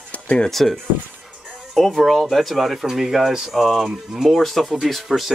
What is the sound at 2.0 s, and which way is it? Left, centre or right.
Speech, centre.